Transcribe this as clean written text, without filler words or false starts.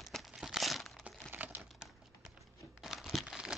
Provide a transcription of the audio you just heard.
(no speech)